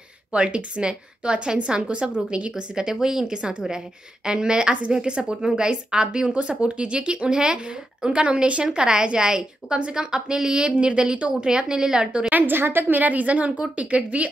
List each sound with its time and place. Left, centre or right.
0.3 s a woman's voice: right
8.6 s a woman's voice: centre
12.0 s a woman's voice: right
12.3 s a woman's voice: right
12.9 s a woman's voice: right